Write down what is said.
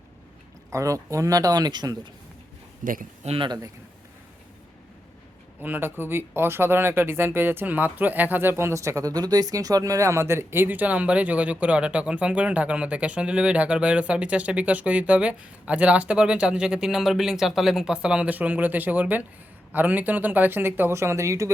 আর ওড়নাটা অনেক সুন্দর, দেখেন ওড়নাটা দেখেন, ওড়নাটা খুবই অসাধারণ একটা ডিজাইন পেয়ে যাচ্ছেন মাত্র 1050 টাকা। তো দ্রুত স্ক্রিনশট মেরে আমাদের এই দুটো নাম্বারে যোগাযোগ করে অর্ডারটা কনফার্ম করবেন। ঢাকার মধ্যে cash on delivery, ঢাকার বাইরে সার্ভিস চার্জটা বিকাশ করে দিতে হবে। আর যারা আসতে পারবেন, চাঁদনি চকের 3 নম্বর বিল্ডিং, চারতলা এবং পাঁচতলা আমাদের শোরুমগুলোতে এসে করবেন। আরও নিত্য নতুন কালেকশন দেখতে অবশ্যই আমাদের ইউটিউব।